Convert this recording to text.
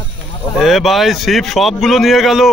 এ ভাই ছিপ সবগুলো নিয়ে গেল।